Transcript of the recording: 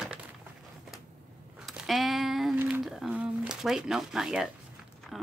And, wait, nope, not yet.